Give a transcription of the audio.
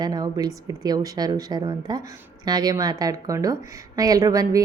ನಾವು ಬೀಳಿಸ್ಬಿಡ್ತೀಯ, ಹುಷಾರು ಹುಷಾರು ಅಂತ ಹಾಗೆ ಮಾತಾಡಿಕೊಂಡು ಎಲ್ಲರೂ ಬಂದ್ವಿ.